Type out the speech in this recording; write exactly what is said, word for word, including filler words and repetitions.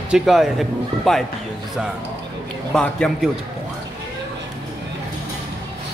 这个的败笔就是啥？肉减叫一半。